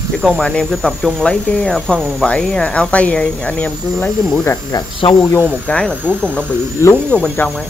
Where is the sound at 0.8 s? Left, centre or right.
Centre.